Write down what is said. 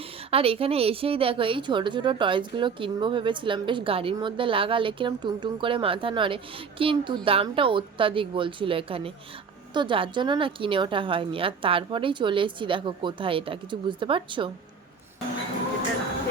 আর এখানে এসেই দেখো এই ছোট ছোট টয়েসগুলো কিনবো ভেবেছিলাম, বেশ গাড়ির মধ্যে লাগালে কিরম টুংটুং করে মাথা নড়ে, কিন্তু দামটা অত্যাধিক বলছিল এখানে, তো যার জন্য না কিনে ওঠা হয়নি। আর তারপরেই চলে এসেছি দেখো কোথায়, এটা কিছু বুঝতে পারছো?